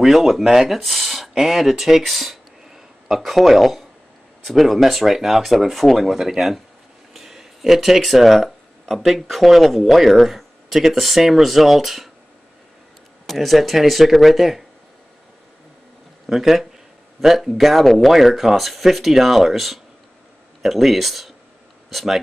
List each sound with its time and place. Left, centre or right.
0.0 s speech: centre
13.3 s speech: centre
16.3 s speech: centre